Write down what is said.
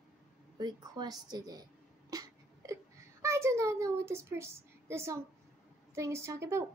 Requested it. I do not know what this thing is talking about.